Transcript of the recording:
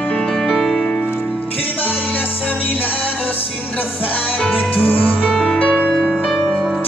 Que bailas a mi lado sin rozarme tú.